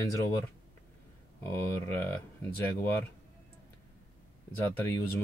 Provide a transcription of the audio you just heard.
Range rover और Jaguar ज़्यादातर use में।